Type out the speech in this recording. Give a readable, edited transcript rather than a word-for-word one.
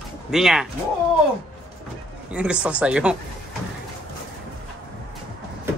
Hindi nga. Oo! Yun ang gusto ko sa'yo.